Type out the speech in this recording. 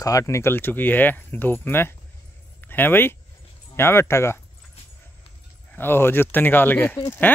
खाट निकल चुकी है धूप में। है भाई यहाँ बैठा का, ओहो जूते निकाल के। हैं?